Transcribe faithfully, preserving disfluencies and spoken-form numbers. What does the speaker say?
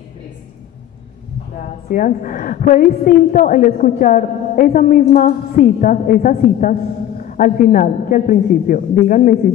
Gracias. Fue distinto el escuchar esa misma cita, esas citas al final que al principio. Díganme si